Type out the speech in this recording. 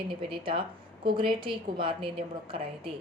નિવેદિતા કુગરેટી કુમારની નિમણૂક કરાઈ હતી.